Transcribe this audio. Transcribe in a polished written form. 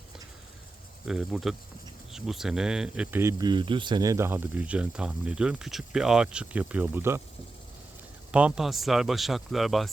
Burada bu sene epey büyüdü. Seneye daha da büyüyeceğini tahmin ediyorum. Küçük bir ağaççık yapıyor bu da. Pampaslar, başaklar.